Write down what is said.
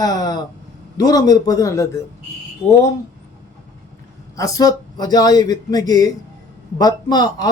தூரம் இருப்பது நல்லது. ஓம் அஸ்வத் வஜாய வித்மகி பத்ம.